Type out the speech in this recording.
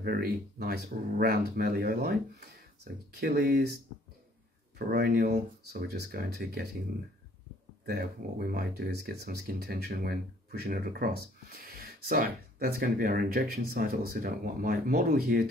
Very nice round malleoli. So Achilles, peroneal. So we're just going to get in there. What we might do is get some skin tension when pushing it across. So that's going to be our injection site. I also don't want my model here.